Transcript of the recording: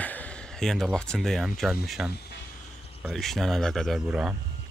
Yenə də Laçındayam, gəlmişəm və işlə əlaqədar bura.